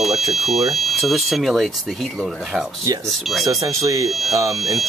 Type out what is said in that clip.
Electric cooler. So this simulates the heat load of the house. Yes. This, right. So essentially, in